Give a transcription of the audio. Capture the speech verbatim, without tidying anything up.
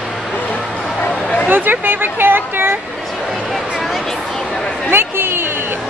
Who's your favorite character? Mickey.